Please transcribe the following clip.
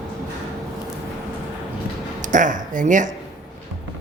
อย่างเนี้ย